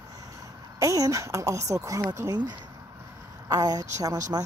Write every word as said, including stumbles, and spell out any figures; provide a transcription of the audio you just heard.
And I'm also chronicling, I challenged myself.